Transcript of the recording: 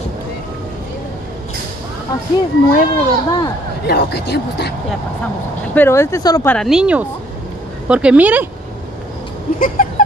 Aquí es nuevo, ¿verdad? No, qué tiempo está. Ya pasamos aquí. Pero este es solo para niños. Porque mire.